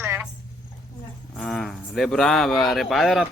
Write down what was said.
రేపు రా, రేపు ఆదివారం.